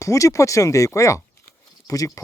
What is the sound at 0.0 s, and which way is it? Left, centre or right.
Speech, left.